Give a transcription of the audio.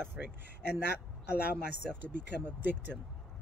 And not allow myself to become a victim.